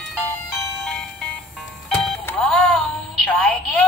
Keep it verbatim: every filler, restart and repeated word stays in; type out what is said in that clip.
Wrong. Try again.